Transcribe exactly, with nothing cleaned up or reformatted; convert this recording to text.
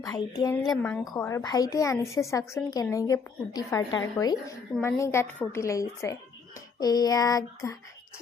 ভাইটিয়ে আনিলে মাংস আৰু ভাইটিয়ে আনিছে চাওকচোন কেনেকৈ ফূৰ্তি ফাৰ্তা কৰি, ইমানেই গাত ফূৰ্তি লাগিছে। এয়া।